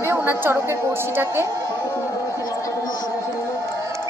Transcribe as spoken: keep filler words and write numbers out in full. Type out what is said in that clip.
ওনার চড়কের বড়শিটাকে।